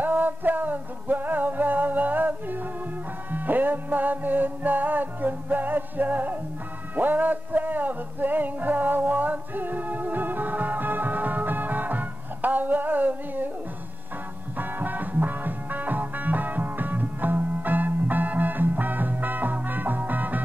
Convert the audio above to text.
I'm telling the world that I love you in my midnight confession. When I say all the things that I want to, I love you.